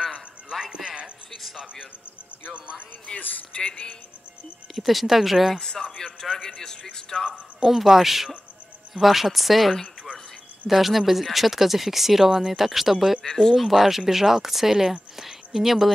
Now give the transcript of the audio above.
И точно так же ум ваш, ваша цель должны быть четко зафиксированы, так, чтобы ум ваш бежал к цели, и не было.